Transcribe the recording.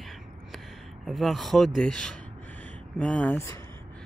עבר חודש מאז.